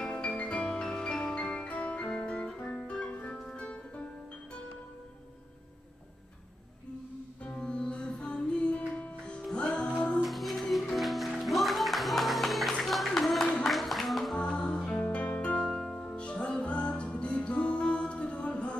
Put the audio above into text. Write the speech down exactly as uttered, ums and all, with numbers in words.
לבנים ארוכים כמו בקיץ קרני החמה, שלוות בדידות גדולה.